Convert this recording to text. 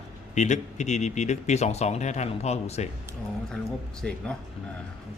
ปีลึกพิธีดีปีลึกปี22แท้ท่านหลวงพ่อหูเสก อ๋อท่านหลวงพ่อเสกเนาะโอ